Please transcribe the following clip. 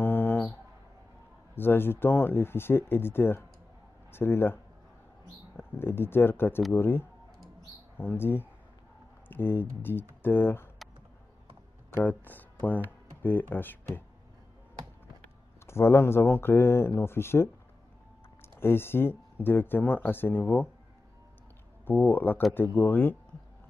Nous ajoutons les fichiers éditeur, celui-là, l'éditeur catégorie, on dit éditeur 4.php. Voilà, nous avons créé nos fichiers. Et ici, directement à ce niveau, pour la catégorie,